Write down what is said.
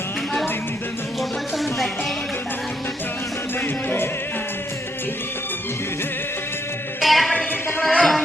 ಗೋಪಾಲ ಸ್ವಾಮಿ ಬೆಟ್ಟ ಇದೆ ಗೊತ್ತಾ? ಅಲ್ಲಿ ಒಂದ್ಸತಿ ಬಂದು ನೋಡಿ. ಯಾರಪ್ಪ ಟಿಕೆಟ್ ತಗೊಳ್ಳೋದು?